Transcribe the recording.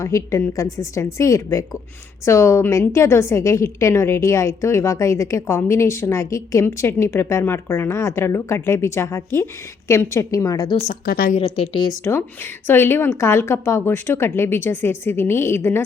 ಹಿಟ್ಟಿನ ಕನ್ಸಿಸ್ಟೆನ್ಸಿ ಇರಬೇಕು. ಸೊ ಮೆಂತ್ಯ ದೋಸೆಗೆ ಹಿಟ್ಟೇನೋ ರೆಡಿ ಆಯಿತು. ಇವಾಗ ಇದಕ್ಕೆ ಕಾಂಬಿನೇಷನ್ ಆಗಿ ಕೆಂಪು ಚಟ್ನಿ ಪ್ರಿಪೇರ್ ಮಾಡ್ಕೊಳ್ಳೋಣ. ಅದರಲ್ಲೂ ಕಡಲೆ ಬೀಜ ಹಾಕಿ ಕೆಂಪು ಚಟ್ನಿ ಮಾಡೋದು ಸಖತ್ತಾಗಿರುತ್ತೆ ಟೇಸ್ಟು. ಸೊ ಇಲ್ಲಿ ಒಂದು 1/4 ಕಪ್ ಆಗೋಷ್ಟು ಕಡಲೆ ಬೀಜ ಸೇರಿಸಿದ್ದೀನಿ. ಇದನ್ನು.